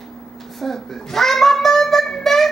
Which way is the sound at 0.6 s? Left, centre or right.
Centre.